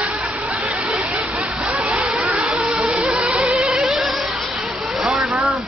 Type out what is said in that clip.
Sorry, Verm.